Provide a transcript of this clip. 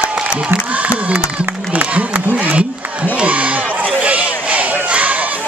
The pass coverage by number 23, Luke Kelly.